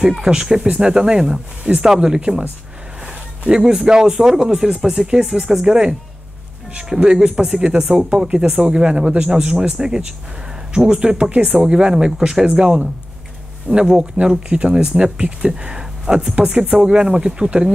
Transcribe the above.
Tai kažkaip jis ne ten eina, jis stabdo likimas. Jeigu jis gavo organus ir jis pasikeis, viskas gerai. Jeigu jis pakeitė savo gyvenimą, dažniausiai žmonės nekeičia. Žmogus turi pakeisti savo gyvenimą, jeigu kažką jis gauna. Nevogt, nerūkyt tenais, nepykti, paskirt savo gyvenimą kitų tarnybų.